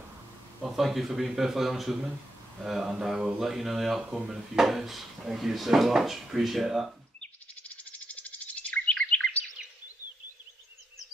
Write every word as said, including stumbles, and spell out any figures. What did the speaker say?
Well, thank you for being perfectly honest with me, uh, and I will let you know the outcome in a few days. Thank you so much. Appreciate that.